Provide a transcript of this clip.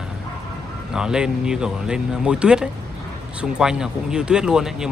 Nó lên như kiểu lên môi tuyết ấy, xung quanh nó cũng như tuyết luôn ấy, nhưng.